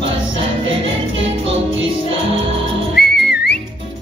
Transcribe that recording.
Vas a tener que conquistar.